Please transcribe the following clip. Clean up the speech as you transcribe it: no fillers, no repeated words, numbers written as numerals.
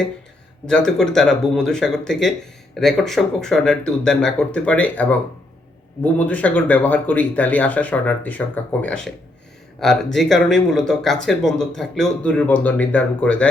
যাতে করে তারা ভূমধ্যসাগর থেকে রেকর্ড সংখ্যক শরণার্থী উদ্ধার না করতে পারে এবং ভূমধ্যসাগর ব্যবহার করে ইতালি আসা শরণার্থীর সংখ্যা কমে আসে। আর যে কারণেই মূলত কাছের বন্দর থাকলেও দূরের বন্দর নির্ধারণ করে দেয়।